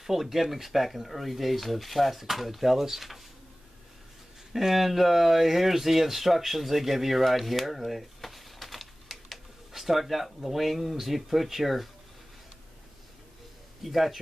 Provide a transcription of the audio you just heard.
Full of gimmicks back in the early days of Plastichood, fellas. And here's the instructions they give you right here. They start out with the wings. You got